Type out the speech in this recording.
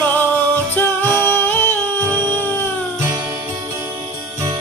รอเธอ